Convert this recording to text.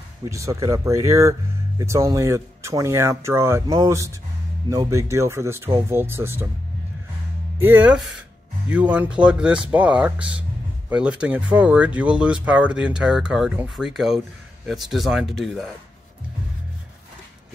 We just hook it up right here. It's only a 20 amp draw at most. No big deal for this 12 volt system. If you unplug this box by lifting it forward, you will lose power to the entire car. Don't freak out. It's designed to do that.